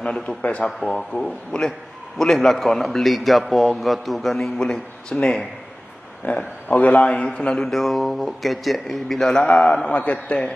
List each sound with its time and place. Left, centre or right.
0.4 s a man's voice: left
0.7 s a man's voice: centre
6.2 s a man's voice: left; by 9.4 s centre
9.4 s a man's voice: left